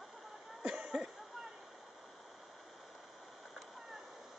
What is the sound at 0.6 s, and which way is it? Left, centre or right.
Cough, centre.